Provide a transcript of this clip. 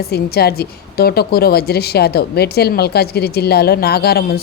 Incharge తోటకూర వజ్రేష్ యాదవ్. మేడ్చల్ మల్కాజ్గిరి జిల్లాలో నాగారం.